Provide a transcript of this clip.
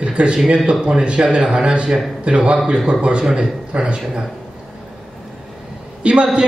El crecimiento exponencial de las ganancias de los bancos y las corporaciones transnacionales. Y mantiene